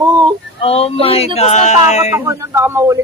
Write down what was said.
Oh my Ayun, tapos natakot God. ako na baka mahuli.